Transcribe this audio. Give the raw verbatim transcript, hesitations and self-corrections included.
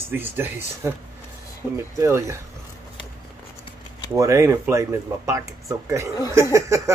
These days. Let me tell you. What ain't inflating is my pockets, okay?